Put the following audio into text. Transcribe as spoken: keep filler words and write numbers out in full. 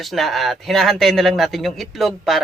Na at hinahantay na lang natin yung itlog para